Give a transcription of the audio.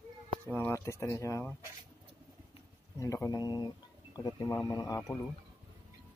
Si Mama artista din si Mama. Ang laki ng kagat ni Mama ng apple, oh.